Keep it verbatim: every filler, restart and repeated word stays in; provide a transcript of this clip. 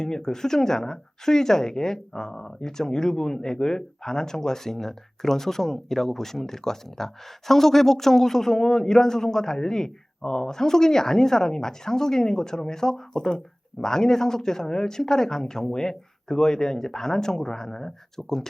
그 수증자나 수의자에게 어, 일정 유류분액을 반환 청구할 수 있는 그런 소송이라고 보시면 될 것 같습니다. 상속회복 청구 소송은 이러한 소송과 달리 어, 상속인이 아닌 사람이 마치 상속인인 것처럼 해서 어떤 망인의 상속재산을 침탈해 간 경우에 그거에 대한 이제 반환 청구를 하는 조금.